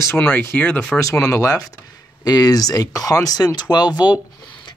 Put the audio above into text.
This one right here, the first one on the left, is a constant 12 volt.